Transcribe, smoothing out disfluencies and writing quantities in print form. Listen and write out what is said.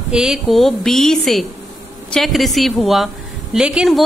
ए को बी से check receive हुआ, लेकिन वो